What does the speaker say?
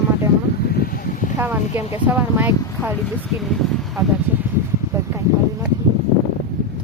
માટે હમણાં ખાવાનું, કેમ કે સવારમાં એક ખાલી બિસ્કીટ ખાધા છે, પછી કાંઈ ખાધું નથી.